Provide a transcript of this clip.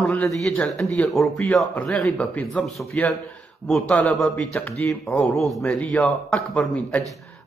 الذي يجعل الأندية الأوروبية الراغبة في ضم سفيان مطالبة بتقديم عروض مالية أكبر من أجل.